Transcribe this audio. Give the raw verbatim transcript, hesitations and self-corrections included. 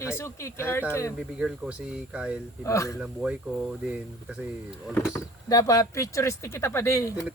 Suki, kay Archer. Hi, Tam, yung baby girl ko si Kyle, baby girl ng buhay ko din kasi almost Dapat futuristic kita pa di.